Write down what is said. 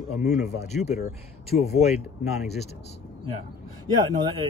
moon of Jupiter, to avoid non-existence. Yeah. Yeah, no,